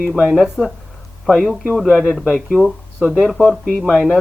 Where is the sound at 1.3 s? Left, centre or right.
Centre.